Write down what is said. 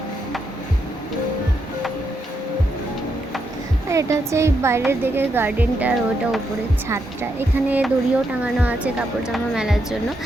আর এটা হচ্ছে এই বাইরের দিকে গার্ডেনটা, আর ওটা উপরের ছাদটা। এখানে দড়িও টাঙানো আছে কাপড় জামা মেলার জন্য।